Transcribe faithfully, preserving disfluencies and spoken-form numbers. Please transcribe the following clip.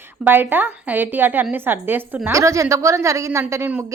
బయట ఏటి అటు అన్ని సర్దేస్తున్నా. ఈరోజు ఎంత ఘోరం జరిగిందంటే నేను ముగ్గు.